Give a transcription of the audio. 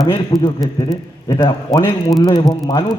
গ্রামের পুজোর ক্ষেত্রে এটা অনেক মূল্য এবং মানুষ।